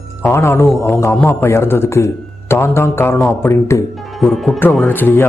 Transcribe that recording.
ஆனாலும் அவங்க அம்மா அப்பா இறந்ததுக்கு தான் தான் காரணம் அப்படின்ட்டு ஒரு குற்ற உணர்ச்சியிலேயே.